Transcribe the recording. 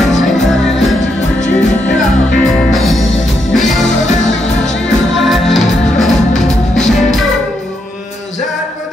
She love you, then she put you down. Even let me put you at your door. She knows that.